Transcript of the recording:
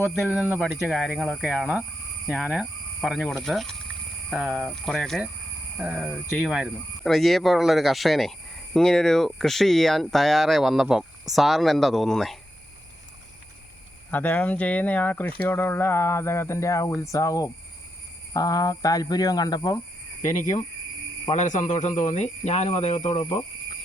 അനുഭവത്തിൽ നിന്ന് പഠിച്ച കാര്യങ്ങളൊക്കെയാണ് ഞാൻ പറഞ്ഞു കൊടുത്ത് കുറേയൊക്കെ ചെയ്യുമായിരുന്നു. റെജിയെ പോലുള്ളൊരു കർഷകനെ ഇങ്ങനൊരു കൃഷി ചെയ്യാൻ തയ്യാറായി വന്നപ്പം സാറിന് എന്താ തോന്നുന്നത്? അദ്ദേഹം ചെയ്യുന്ന ആ കൃഷിയോടുള്ള ആ അദ്ദേഹത്തിന്റെ ആ ഉത്സാഹവും ആ താല്പര്യവും കണ്ടപ്പം എനിക്കും വളരെ സന്തോഷം തോന്നി. ഞാനും അദ്ദേഹത്തോടൊപ്പം.